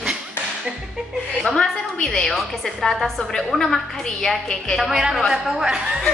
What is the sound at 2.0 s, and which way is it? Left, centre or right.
A woman's voice, centre.